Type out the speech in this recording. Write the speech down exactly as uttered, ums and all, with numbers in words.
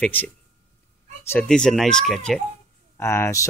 Fix it. So this is a nice gadget. Uh, so.